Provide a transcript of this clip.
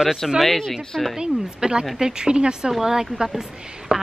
But it's amazing, so many different things, but like they're treating us so well. Like we've got this.